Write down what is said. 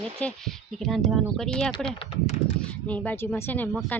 હેઠે રાંધવાનું કરીએ આપણે. ને એ બાજુમાં છે ને મકાન.